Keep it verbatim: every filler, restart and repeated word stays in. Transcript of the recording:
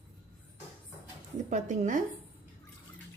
இது பார்த்திங்கன்னா.